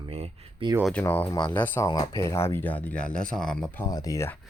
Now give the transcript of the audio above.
မယ်ပြီးတော့ကျွန်တော်ဟိုမှာလက်ဆောင်ကဖယ်ထားပြီးသားဒီလားလက်ဆောင်ကမဖောက်ရသေးတာ။